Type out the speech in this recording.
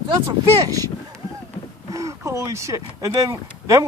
That's a fish! Holy shit. And then